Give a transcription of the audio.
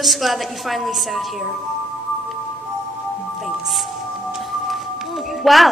Just glad that you finally sat here. Thanks. Wow.